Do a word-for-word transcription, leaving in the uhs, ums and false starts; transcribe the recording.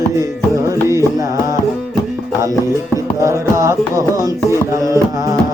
জরিনা, আমি কি তোর আপন ছিলাম না?